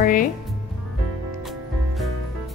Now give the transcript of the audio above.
Sorry.